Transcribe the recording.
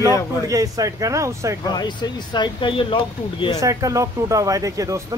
Lock टूट गया इस साइड का ना, उस साइड का। हाँ, इस साइड का ये लॉक टूट गया, इस साइड का लॉक टूटा हुआ है। देखिए दोस्तों।